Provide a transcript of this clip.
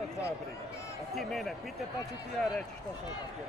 Tvoja briga. A ti mene pitaj pa ću ti ja reći što sam upakirao.